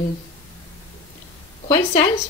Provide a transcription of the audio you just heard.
Quite satisfied.